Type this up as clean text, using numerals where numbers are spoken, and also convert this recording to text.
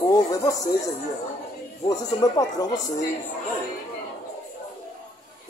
Povo, é vocês aí, ó. Vocês são meu patrão, vocês. Valeu.